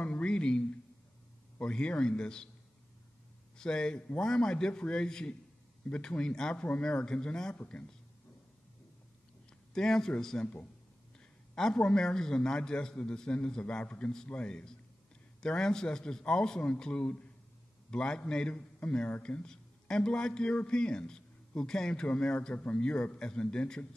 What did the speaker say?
Reading or hearing this say, why am I differentiating between Afroamericans and Africans? The answer is simple. Afroamericans are not just the descendants of African slaves. Their ancestors also include black Native Americans and black Europeans who came to America from Europe as indentured